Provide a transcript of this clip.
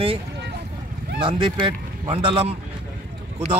నందిపేట్ మండలం.